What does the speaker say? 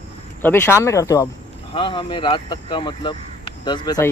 तो अभी शाम में करते हो आप? हाँ, मैं रात तक का मतलब 10 बजे।